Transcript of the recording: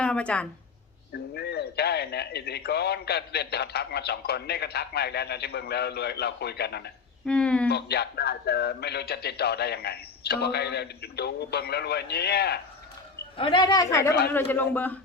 พระอาจารย์ นี่ใช่เนี่ยอิทธิกรก็เด็ดเขาทักมาสองคนนี่ก็ทักมาอีกแล้วนะที่เบิ่งแล้วรวยเราคุยกันนั่นแหละ อืม บอกอยากได้แต่ไม่รู้จะติดต่อได้ยังไงก็บอกให้ดูเบิ่งแล้วรวยเนี่ย เออได้ได้ค่ะเดี๋ยวเราจะลงเบอร์